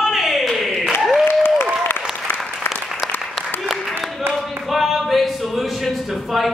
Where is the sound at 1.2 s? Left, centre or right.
Left.